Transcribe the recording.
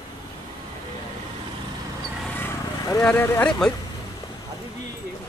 अरे अरे अरे अरे मयूर।